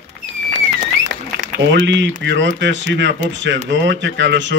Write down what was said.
Όλοι οι Ηπειρώτες είναι απόψε εδώ και καλωσορίζουν.